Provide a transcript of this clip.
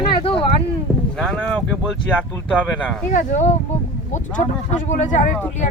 না, না, ওকে বলছি আর তুলতে হবে না। ঠিক আছে, ও ছোট মানুষ বলেছে, আরে তুলি।